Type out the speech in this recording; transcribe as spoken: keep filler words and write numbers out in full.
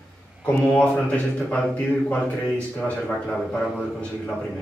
¿Cómo afrontáis este partido y cuál creéis que va a ser la clave para poder conseguir la primera?